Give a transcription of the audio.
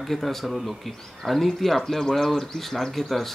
श्लाघ्यता सर्व लोकी, आणि ती आपल्या बळावरती श्लाघ्यता.